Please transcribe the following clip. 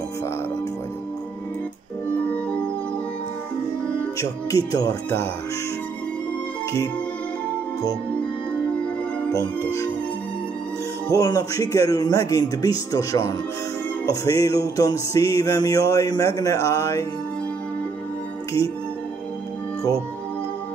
Fáradt vagyok. Csak kitartás, kip, kop, pontosan. Holnap sikerül megint biztosan, a félúton szívem, jaj, meg ne állj. Kip, kop.